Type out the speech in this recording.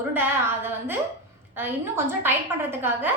உருண்டை அதை வந்து இன்னும் கொஞ்சம் டைட் பண்ணுறதுக்காக.